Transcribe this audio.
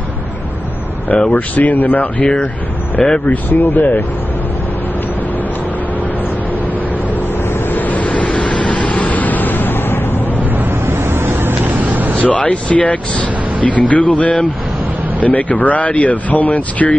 We're seeing them out here every single day. So ICX, you can Google them. They make a variety of Homeland Security